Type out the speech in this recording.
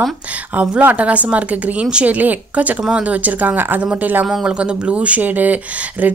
அவ்வளோ அட்டகாசமாக இருக்குது. க்ரீன் ஷேட்லேயே எக்கச்சக்கமாக வந்து வச்சுருக்காங்க. அது மட்டும் இல்லாமல் உங்களுக்கு வந்து blue shade, red.